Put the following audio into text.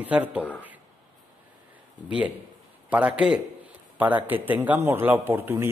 Todos. Bien, ¿para qué? Para que tengamos la oportunidad.